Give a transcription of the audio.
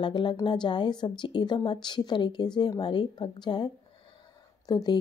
अलग अलग ना जाए, सब्जी एकदम अच्छी तरीके से हमारी पक जाए। तो देख।